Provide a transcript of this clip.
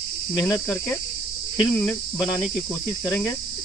मेहनत करके फिल्म में बनाने की कोशिश करेंगे।